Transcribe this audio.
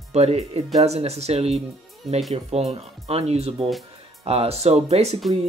But it doesn't necessarily make your phone unusable. So basically,